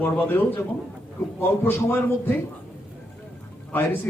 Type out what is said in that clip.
বরবাদেও যেমন খুব অল্প সময়ের মধ্যেই পাইরেসি।